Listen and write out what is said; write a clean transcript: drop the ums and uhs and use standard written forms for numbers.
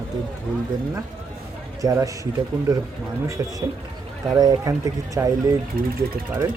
ভুলবেন না। যারা সীতাকুণ্ডের মানুষ আছেন তারা এখান থেকে চাইলে ঘুরে যেতে পারেন।